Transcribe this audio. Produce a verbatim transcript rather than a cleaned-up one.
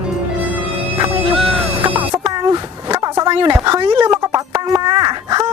ทำไงดีกระเป๋าสตางค์กระเป๋าสตางค์อยู่ไหน เฮ้ยลืมเอากระเป๋าสตางค์มาเฮ้